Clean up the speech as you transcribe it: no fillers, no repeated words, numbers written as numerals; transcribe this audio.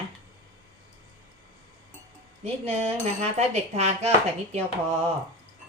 นิดนึงนะคะ ถ้าเด็กทานก็ใส่นิดเดียวพอ